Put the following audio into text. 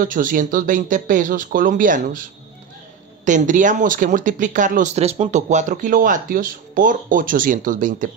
820 pesos colombianos, tendríamos que multiplicar los 3.4 kilovatios por 820.